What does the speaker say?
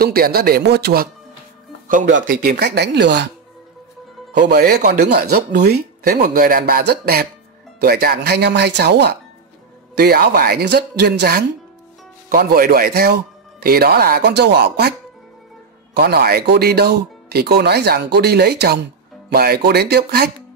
Tung tiền ra để mua chuộc. Không được thì tìm cách đánh lừa. Hôm ấy con đứng ở dốc núi, thấy một người đàn bà rất đẹp, tuổi chạc 25-26 ạ. Tuy áo vải nhưng rất duyên dáng. Con vội đuổi theo thì đó là con dâu họ Quách. Con hỏi cô đi đâu thì cô nói rằng cô đi lấy chồng, mời cô đến tiếp khách.